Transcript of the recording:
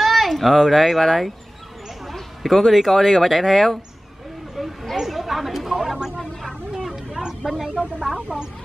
Ờ đây, ba đây. Thì con cứ đi coi đi rồi ba chạy theo. Bên đây có cái báo con.